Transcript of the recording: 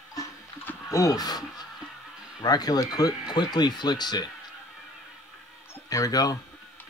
Oof. Rockula quickly flicks it. Here we go.